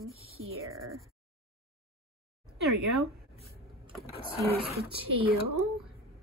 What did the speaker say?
Here. There we go. Let's use the teal.